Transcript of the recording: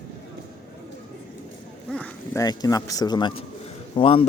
Деякі написи вже навіть. Ванда.